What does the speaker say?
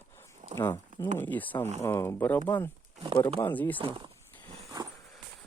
Ну і сам барабан. Барабан, звісно.